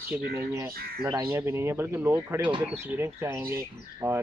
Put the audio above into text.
भी नहीं है, लड़ाइयाँ भी नहीं है, बल्कि लोग खड़े होकर तस्वीरें खिंचाएंगे और।